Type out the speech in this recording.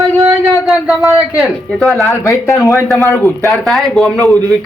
જોઈ જાઓ તાન તમારે ખેલ. એ તો આ લાલભાઈ તાન હોય ને તમારો ઉદ્ધાર થાય ગોમનો.